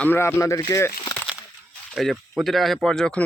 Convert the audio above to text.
আমরা আপনাদেরকে এই যে প্রতিটা গাছে পর্যবেক্ষণ।